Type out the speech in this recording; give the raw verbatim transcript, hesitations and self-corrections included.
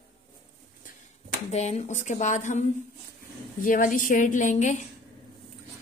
Then उसके बाद हम ये वाली शेड लेंगे।